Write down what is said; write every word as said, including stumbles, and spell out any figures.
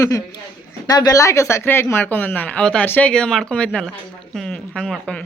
ನಾ ಬೆಲ್ಲ ಹಾಕಿ ಸಕ್ಕರೆ ಹಾಕಿ ಮಾಡ್ಕೊಂಬಂದು ನಾನು ಅವತ್ತು ಅರ್ಶಿ ಹಾಕಿ ಮಾಡ್ಕೊಂಬಂದ್ನಲ್ಲ, ಹ್ಞೂ, ಹಂಗೆ ಮಾಡ್ಕೊಂಬಂದು.